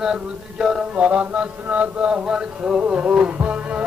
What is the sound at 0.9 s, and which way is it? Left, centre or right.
Mantra, right.